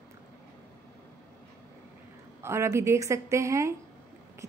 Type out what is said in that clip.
और अभी देख सकते हैं कि।